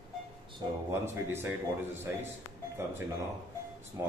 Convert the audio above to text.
So once we decide what is the size, it comes in a small.